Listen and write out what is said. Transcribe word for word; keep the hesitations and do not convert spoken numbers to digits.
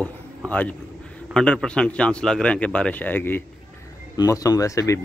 आज hundred percent chance लग रहे हैं कि बारिश आएगी। मौसम वैसे भी।